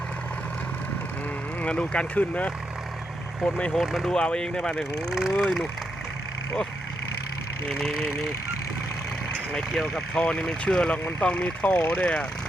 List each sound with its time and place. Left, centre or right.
1.6 s speech: centre
3.4 s speech: centre
7.7 s speech: centre
9.9 s speech: centre